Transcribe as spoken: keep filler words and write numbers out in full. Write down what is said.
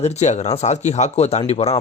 அதிர்ச்சி ஆகுறான். சாஸ்கி ஹாக்குவை தாண்டி போறான்.